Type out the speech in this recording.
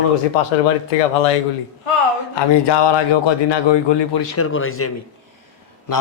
মনে করছি পাশের বাড়ির থেকে ফালাই এগুলি। হ্যাঁ। আমি যাওয়ার আগেও কদিন আগে ওই গলি পরিষ্কার করাইছি আমি। না।